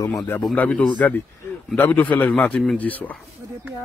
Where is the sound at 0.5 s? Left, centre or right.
Centre.